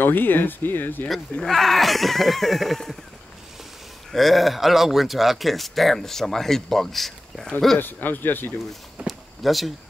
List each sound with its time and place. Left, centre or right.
0.0 s speech: left
1.4 s speech: centre
4.1 s speech: centre
7.8 s speech: left
9.0 s a sound: centre